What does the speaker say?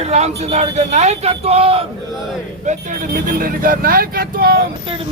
రామచంద్ర గారి నాయకత్వం, పెద్దిరెడ్డి మిథున్ రెడ్డి గారి నాయకత్వం.